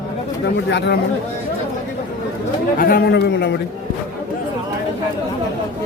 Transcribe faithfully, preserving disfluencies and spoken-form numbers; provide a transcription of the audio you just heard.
মোটামুটি আঠারো মন, আঠারো মন হবে মোটামুটি।